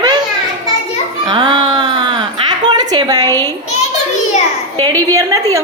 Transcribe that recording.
હા, આ કોણ છે ભાઈ? ટેડી બિયર નથી.